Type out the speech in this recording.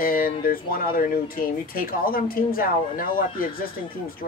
And there's one other new team. You take all them teams out and now let the existing teams